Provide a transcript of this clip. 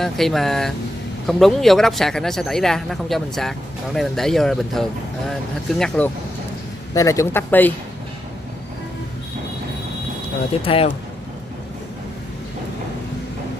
Khi mà không đúng vô cái đốc sạc thì nó sẽ đẩy ra, nó không cho mình sạc. Còn đây mình để vô là bình thường, hết cứng ngắc luôn. Đây là chuẩn tắp pi. Rồi tiếp theo.